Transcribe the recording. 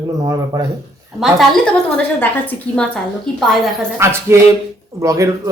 এগুলো নেওয়ার ব্যাপার আছে। মাছ আনলে তারপর তোমাদের সাথে দেখাচ্ছি কি মাছ আনলো, কি পায় দেখা যাক। আজকে ব্লগের।